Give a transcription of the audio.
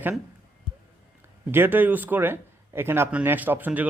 দেখেন, gateway use করে এখানে আপনার নেক্সট অপশন যেগুলো।